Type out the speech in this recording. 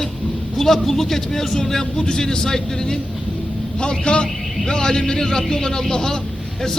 Kula kulluk etmeye zorlayan bu düzenin sahiplerinin halka ve alemlerin Rabbi olan Allah'a hesap